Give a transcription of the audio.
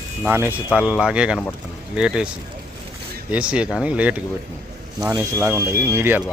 Non AC తాళ్ళలాగే కనబడుతున్నాయి. Late AC, ఏసీయే కానీ లేట్గా పెట్టినాయి, నాన్ ఏసీ లాగా ఉండవు. మీడియాలు.